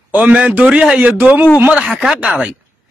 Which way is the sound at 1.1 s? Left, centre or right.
Right.